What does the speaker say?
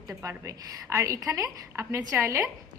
পারবে। আর এখানে আপনি চাইলে